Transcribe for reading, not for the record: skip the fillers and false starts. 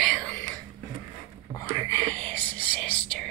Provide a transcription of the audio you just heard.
Room or at his sister's.